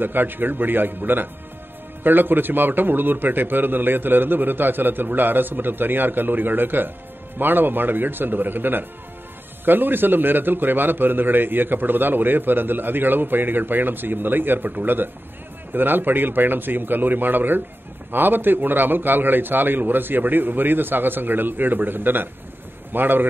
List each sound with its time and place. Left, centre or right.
0.0 s a man's voice: right